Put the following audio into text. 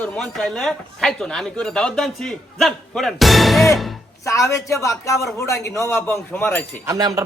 মন চাইলে খাইতো না, আমি করে দাওয়াত দানছি, যান ফোড়েন। চা বেচে ভাত খাবার ফুডাঙ্গি নবাব বংশ মারাইছে। আপনি আমরা।